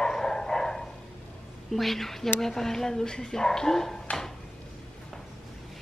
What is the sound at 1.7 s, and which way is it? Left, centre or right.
Speech, centre.